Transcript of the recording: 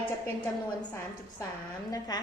จะเป็นจำนวน 33 นะคะ